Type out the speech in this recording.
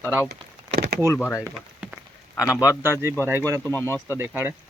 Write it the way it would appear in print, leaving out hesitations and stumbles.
તળાવ ફૂલ ભરાઈ ગયો. આના બધા જે ભરાઈ ગયો ને તો મસ્ત દેખાડે.